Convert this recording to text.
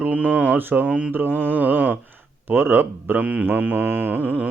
కరుణాసాంద్రా పరబ్రహ్మమా.